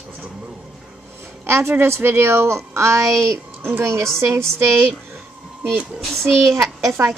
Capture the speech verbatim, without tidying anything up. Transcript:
After this video, I am going to save state, see if I